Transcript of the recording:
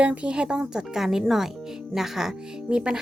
รื่องที่ให้ต้องจัดการนิดหน่อยนะคะ มีปัญ